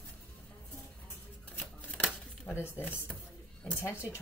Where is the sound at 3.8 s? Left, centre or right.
Left.